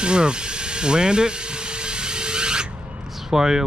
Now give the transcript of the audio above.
I'm gonna land it. Let's fly it a